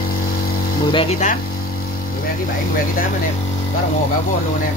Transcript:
13 kg 8, 13 kg 7, 13 kg 8 anh em. Có đồng hồ báo vô luôn anh em.